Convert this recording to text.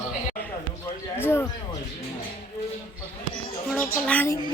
જો થોડો પ્લાનિંગ.